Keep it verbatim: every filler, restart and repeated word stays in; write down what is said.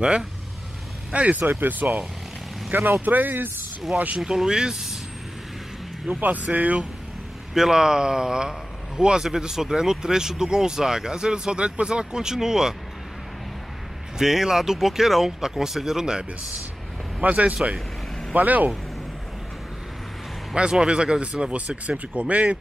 Né? É isso aí, pessoal. Canal três, Washington Luiz, e um passeio pela Rua Azevedo Sodré no trecho do Gonzaga. Azevedo Sodré depois ela continua. Vem lá do Boqueirão, da Conselheiro Nébias. Mas é isso aí. Valeu! Mais uma vez agradecendo a você que sempre comenta.